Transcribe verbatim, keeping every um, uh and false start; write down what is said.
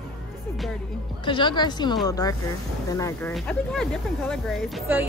This is dirty. Cause your gray seem a little darker than that gray. I think I had different color grays. So.